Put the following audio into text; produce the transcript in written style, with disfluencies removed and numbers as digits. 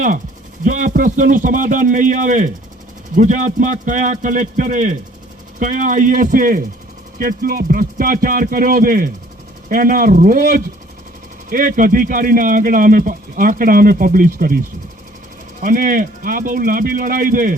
જો આ પ્રશ્નનું સમાધાન નહીં આવે, ગુજરાતમાં કયા કલેક્ટરે, કયા આઈએસએ કેટલો ભ્રષ્ટાચાર કર્યો છે, એના રોજ એક અધિકારીના આંકડા અમે પબ્લિશ કરીશું. અને આ બહુ લાંબી લડાઈ છે.